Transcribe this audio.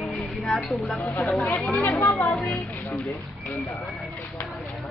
Ginatulak ko siya. Kaya hindi nagwawawi. Hindi.